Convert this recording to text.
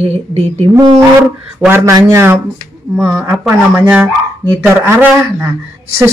di timur, warnanya apa namanya ngiter arah. Nah,